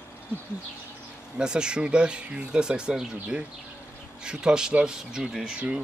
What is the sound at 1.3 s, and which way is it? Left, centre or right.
Speech, centre.